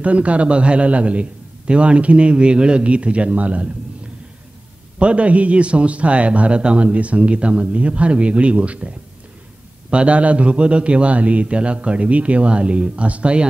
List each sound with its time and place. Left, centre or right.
0.0 s a man's voice: right
4.9 s a man's voice: right